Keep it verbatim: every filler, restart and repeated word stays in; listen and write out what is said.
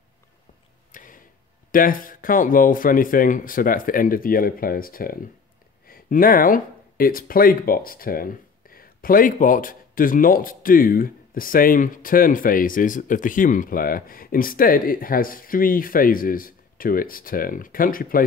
Death can't roll for anything, so that's the end of the yellow player's turn. Now it's PlagueBot's turn. PlagueBot does not do the same turn phases of the human player. Instead, it has three phases to its turn. Country